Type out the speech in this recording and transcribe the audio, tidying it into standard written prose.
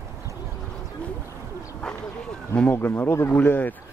Много народа гуляет.